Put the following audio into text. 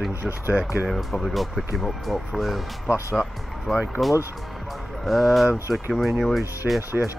Just taking him, I'll probably go pick him up, hopefully he'll pass that flying colours. So he can renew his CSCS.